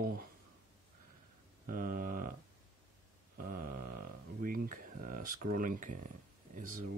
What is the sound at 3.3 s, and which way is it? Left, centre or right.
Speech, right.